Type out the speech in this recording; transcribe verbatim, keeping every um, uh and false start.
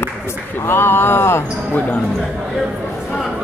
Ah, what Donovan?